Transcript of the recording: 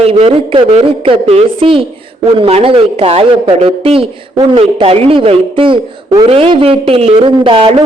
வெறுக்க வெறுக்க பேசி உன் மனதை காயப்படுத்தி உன்னை தள்ளி வைத்து ஒரே வீட்டில் இருந்தாலும்.